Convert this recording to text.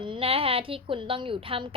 นะคะที่คุณต้องอยู่ท่าม